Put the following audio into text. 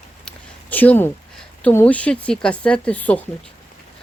Чому? Тому що ці касети сохнуть.